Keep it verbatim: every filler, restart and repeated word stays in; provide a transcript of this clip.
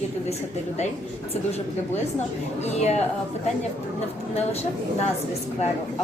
п'ятдесяти людей. Це дуже приблизно. І е, питання не, не лише в назві скверу, а